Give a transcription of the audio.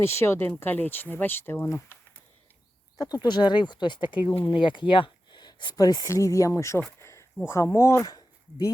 Ще один калечний, бачите воно. Та тут уже рив хтось такий умний, як я, з прислів'ями, що мухомор.